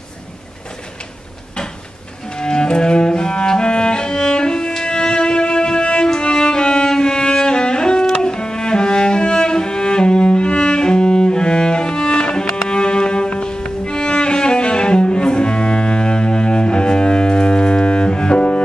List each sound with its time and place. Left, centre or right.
2.3 s cello: left
6.0 s music: left
8.1 s cello: left